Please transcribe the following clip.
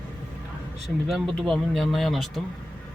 Şimdi ben bu dubamın yanına yanaştım.